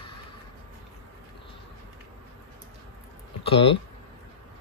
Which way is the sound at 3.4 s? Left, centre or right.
Centre.